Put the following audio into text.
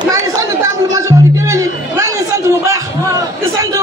Maa ngi sant table major yi, géwél yi, maa ngi sant bu baax di sant.